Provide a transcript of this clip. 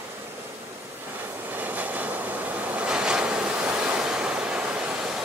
(no speech)